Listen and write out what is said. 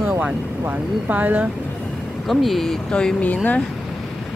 環 U-Bike 啦。咁而對面呢。